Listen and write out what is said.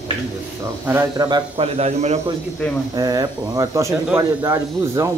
Olha só. Caralho, trabalhar com qualidade é a melhor coisa que tem, mano. É, pô, uma tocha de qualidade, busão.